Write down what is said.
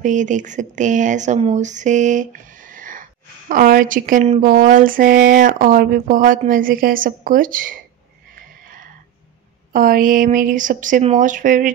ये देख सकते हैं समोसे और चिकन बॉल्स हैं और भी बहुत मज़े का है सब कुछ। और ये मेरी सबसे मोस्ट फेवरेट।